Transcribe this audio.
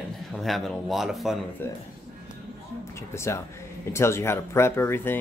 I'm having a lot of fun with it. Check this out. It tells you how to prep everything.